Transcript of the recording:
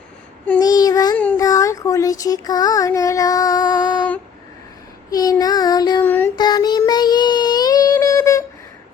நீ வந்தால் குளிர்ச்சி காணலாம். என்னாலும் தனிமையேனது.